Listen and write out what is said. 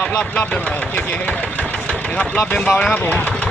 รอบเดินโอเค นะครับรอบเดินเบานะครับผม